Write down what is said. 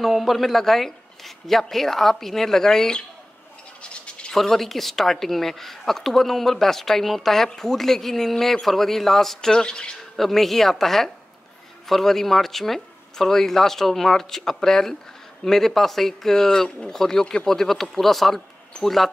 नवंबर में लगाएं या फिर आप इन्हें लगाएं फरवरी की स्टार्टिंग में। अक्टूबर नवंबर बेस्ट टाइम होता है। फूल लेकिन इनमें फरवरी लास्ट में ही आता है, फरवरी मार्च में, फरवरी लास्ट और मार्च अप्रैल। मेरे पास एक होलियोक के पौधे पर तो पूरा साल फूल आता।